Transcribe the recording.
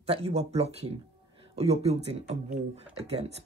that you are blocking or you're building a wall against.